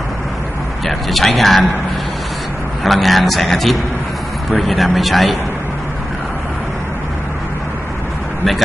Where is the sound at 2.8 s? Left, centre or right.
Centre.